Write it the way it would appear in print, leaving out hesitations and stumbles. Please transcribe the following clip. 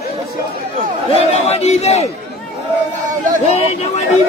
Wenda wadibe. Wenda wadibe.